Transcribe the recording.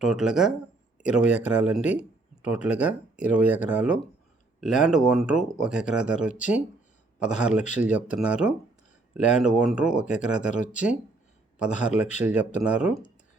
టోటల్గా 20 ఎకరాలండి. టోటల్గా 20 ఎకరాలు. ల్యాండ్ ఓనరు ఒక ఎకరా ధర వచ్చి 16 లక్షలు చెప్తున్నారు. ల్యాండ్ ఓనరు ఒక ఎకరా ధర వచ్చి 16 లక్షలు చెప్తున్నారు.